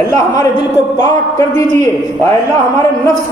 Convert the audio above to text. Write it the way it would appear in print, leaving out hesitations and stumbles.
अल्लाह हमारे दिल को पाक कर दीजिए। अल्लाह हमारे नफ्स।